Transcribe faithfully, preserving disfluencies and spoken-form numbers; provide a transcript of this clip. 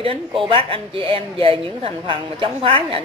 Đến cô bác anh chị em về những thành phần mà chống phá nhà.